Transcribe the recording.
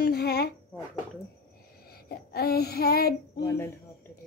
है। Hot water. है। 1.5।